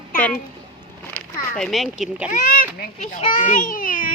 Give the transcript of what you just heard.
เป็น ไปแม่งกินกัน แม่งกินเอา ไม่ใช่นะ